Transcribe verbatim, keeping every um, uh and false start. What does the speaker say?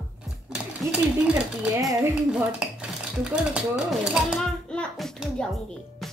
ये चीटिंग करती है बहुत। रुको रुको। मम्मा मैं उठ जाऊंगी।